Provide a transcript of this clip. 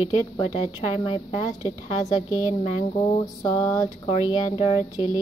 It, but I try my best. It has again mango, salt, coriander, chili.